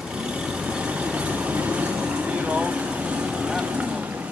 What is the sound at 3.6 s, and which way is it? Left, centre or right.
Boat, right.